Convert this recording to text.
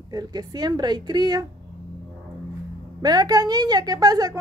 El que siembra y cría. Ven acá, niña, ¿qué pasa con